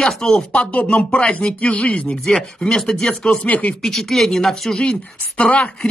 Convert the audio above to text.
Участвовала в подобном празднике жизни, где вместо детского смеха и впечатлений на всю жизнь страх,